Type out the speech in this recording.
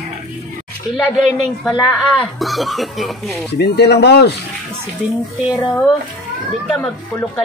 Pila day ning palaa? 70 lang, boss. 70 raw. Di ka magpulo ka.